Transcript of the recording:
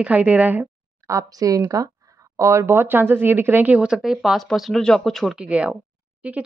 दिखाई दे रहा है आपसे इनका, और बहुत चांसेस ये दिख रहे हैं कि हो सकता है ये पास्ट पर्सन हो जो आपको छोड़ के गया हो, ठीक है।